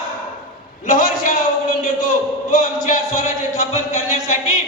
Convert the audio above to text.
लोहार शाळा उघडून देतो. तो आमच्या स्वराज्य स्थापन करण्यासाठी.